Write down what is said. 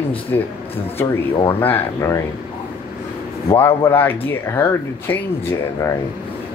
Changed it to 3 or 9, right? Why would I get her to change it, right?